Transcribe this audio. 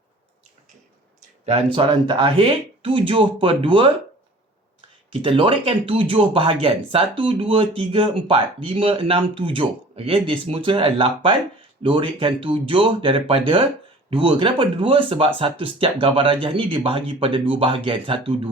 Okay. Dan soalan terakhir, 7/2. Kita lorekkan 7 bahagian. 1, 2, 3, 4, 5, 6, 7. Okey, dia semua ada 8. Lorekkan 7 daripada 2. Kenapa 2? Sebab satu setiap gambar rajah ni dibahagi pada dua bahagian. 1, 2.